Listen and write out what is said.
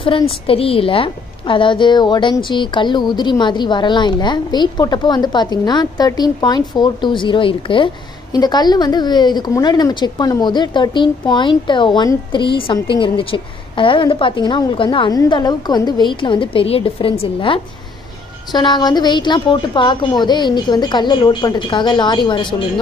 Difference தெரியல. அதாவது உடஞ்சி கல் உதிரி மாதிரி வரலாம் இல்லை. வெயிட் போட்டப்போ வந்து பார்த்திங்கன்னா 13.420 இருக்குது. இந்த கல் வந்து இதுக்கு முன்னாடி நம்ம செக் பண்ணும்போது 13.13 சம்திங் இருந்துச்சு. அதாவது வந்து பார்த்திங்கன்னா உங்களுக்கு வந்து அந்த அளவுக்கு வந்து வெயிட்டில் வந்து பெரிய டிஃப்ரென்ஸ் இல்லை. ஸோ நாங்கள் வந்து வெயிட்லாம் போட்டு பார்க்கும்போது இன்றைக்கி வந்து கல்லை லோட் பண்ணுறதுக்காக லாரி வர சொல்லியிருந்தோம்.